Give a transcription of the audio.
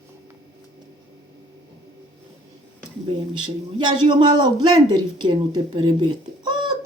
Вимішаємо. Я ж його мала в блендері вкинути, перебити. От.